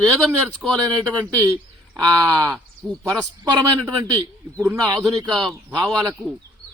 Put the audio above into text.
వేదం నేర్చుకోవాలనేటువంటి ఆ పరస్పరమైనటువంటి ఇప్పుడున్న ఆధునిక భావాలకు.